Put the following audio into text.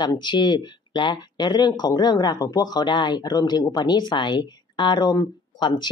จำชื่อ และในเรื่องของเรื่องราวของพวกเขาได้ รวมถึงอุปนิสัย อารมณ์ ความเ